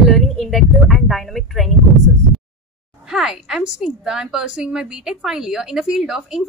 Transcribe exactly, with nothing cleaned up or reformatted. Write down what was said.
Learning inductive and dynamic training courses. Hi, I'm Snigdha. I'm pursuing my B Tech final year in the field of